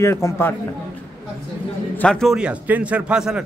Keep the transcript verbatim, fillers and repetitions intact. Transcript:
Compartment, sartorius, tensor fascia.